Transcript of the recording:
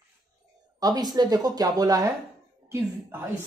अब इसने देखो क्या बोला है कि।